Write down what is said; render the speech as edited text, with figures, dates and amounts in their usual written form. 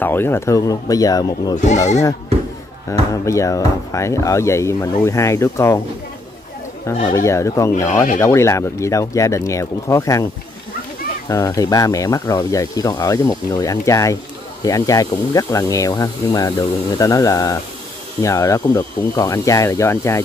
Tội, rất là thương luôn. Bây giờ một người phụ nữ ha, bây giờ phải ở vậy mà nuôi hai đứa con đó, mà bây giờ đứa con nhỏ thì đâu có đi làm được gì đâu, gia đình nghèo cũng khó khăn. Thì ba mẹ mất rồi, bây giờ chỉ còn ở với một người anh trai. Thì anh trai cũng rất là nghèo ha, nhưng mà được người ta nói là nhờ đó cũng được, cũng còn anh trai là do anh trai.